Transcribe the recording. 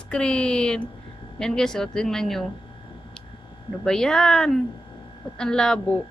Screen. Yan guys, o, tingnan nyo. Ano ba yan? Ba't ang labo?